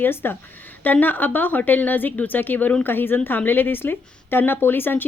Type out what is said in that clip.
असता त्यांना अब्बा हॉटेल नजीक दुचाकीवरून काही जण थांबलेले दिसले. त्यांना पोलिसांची.